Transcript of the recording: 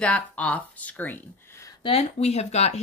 That off screen. Then we have got